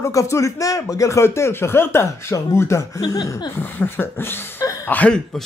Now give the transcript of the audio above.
לא קפצו לפני, מגיע לך יותר, שחרר את השרמוטה. אחי.